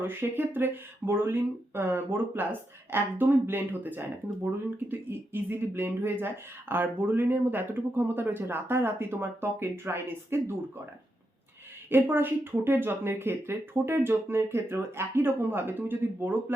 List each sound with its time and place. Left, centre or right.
0.0 s speech: right
11.9 s speech: right